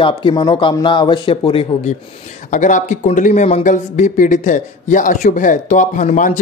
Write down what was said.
आपकी मनोकामना अवश्य पूरी होगी। अगर आपकी कुंडली में मंगल भी पीड़ित है या अशुभ है तो आप हनुमान जी।